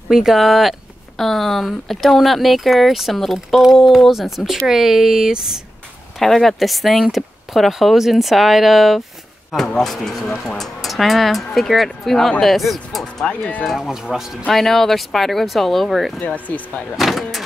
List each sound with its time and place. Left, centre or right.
0.1 s speech: centre
6.1 s speech: centre
9.5 s speech: centre
13.7 s speech: centre
14.5 s speech: centre
16.3 s speech: left
16.9 s speech: centre